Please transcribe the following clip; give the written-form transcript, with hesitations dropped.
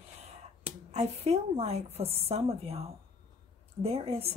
I feel like for some of y'all, there is